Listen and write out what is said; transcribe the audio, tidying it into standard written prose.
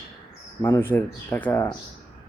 মানুষের টাকা।